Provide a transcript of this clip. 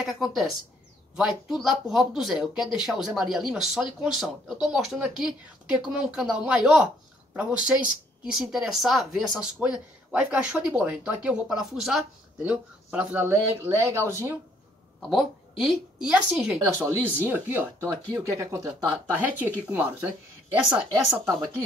É que acontece? Vai tudo lá pro robo do Zé. Eu quero deixar o Zé Maria Lima só de construção. Eu tô mostrando aqui, porque como é um canal maior, para vocês que se interessar, ver essas coisas, vai ficar show de bola, gente. Então aqui eu vou parafusar, entendeu? Parafusar legalzinho, tá bom? E assim, gente, olha só, lisinho aqui, ó. Então aqui o que é que acontece? Tá retinho aqui com o aro, né? Essa tábua aqui.